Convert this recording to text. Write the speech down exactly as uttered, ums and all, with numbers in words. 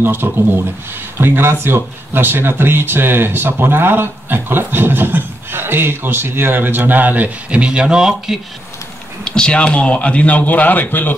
Nostro comune. Ringrazio la senatrice Saponara, eccola, e il consigliere regionale Emiliano Occhi. Siamo ad inaugurare quello